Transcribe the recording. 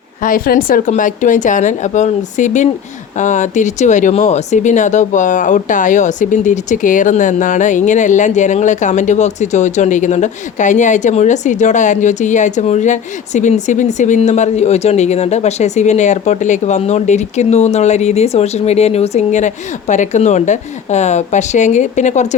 Hi friends, welcome back to my channel. അപ്പം സിബിൻ തിരിച്ചു വരുമോ, സിബിൻ അതോ ഔട്ടായോ, സിബിൻ തിരിച്ച് കയറുന്നെന്നാണ് ഇങ്ങനെയെല്ലാം ജനങ്ങൾ കമൻറ്റ് ബോക്സിൽ ചോദിച്ചുകൊണ്ടിരിക്കുന്നുണ്ട്. കഴിഞ്ഞ ആഴ്ച മുഴുവൻ സിജോയുടെ കാര്യം ചോദിച്ചു, ഈ ആഴ്ച മുഴുവൻ സിബിൻ സിബിൻ സിബിൻ എന്ന് പറഞ്ഞ് ചോദിച്ചുകൊണ്ടിരിക്കുന്നുണ്ട്. പക്ഷേ സിബിൻ എയർപോർട്ടിലേക്ക് വന്നുകൊണ്ടിരിക്കുന്നു എന്നുള്ള രീതിയിൽ social media news ഇങ്ങനെ പരക്കുന്നുമുണ്ട്. പക്ഷേ എങ്കിൽ പിന്നെ കുറച്ച്.